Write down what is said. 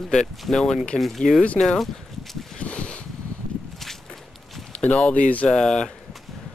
That no one can use now. And all these